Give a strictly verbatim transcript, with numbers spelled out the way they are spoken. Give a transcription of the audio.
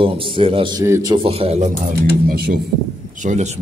السي رشيد، شوف أخي على نهار اليوم، شوف شو علاش.